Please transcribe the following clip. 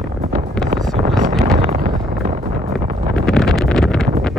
Das ist super Skating.